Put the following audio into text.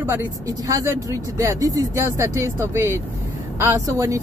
But it hasn't reached there. This is just a taste of it. So when it